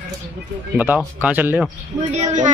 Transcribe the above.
बताओ कहाँ चल रहे हो?